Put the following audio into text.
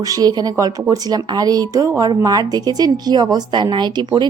বসিয়ে এখানে গল্প করছিলাম। আর এই তো ওর মার দেখেছেন কি অবস্থা, নাইটি পরে।